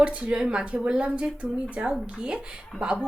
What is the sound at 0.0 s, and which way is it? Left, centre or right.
Speech, centre.